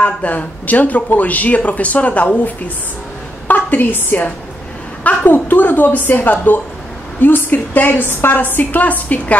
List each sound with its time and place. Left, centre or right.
0.0 s a woman's voice: left
8.1 s a woman's voice: left
8.4 s speech: left